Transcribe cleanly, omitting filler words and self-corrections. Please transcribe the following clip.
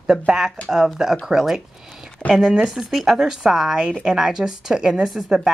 the back of the acrylic. And then this is the other side, and I just took, and this is the back.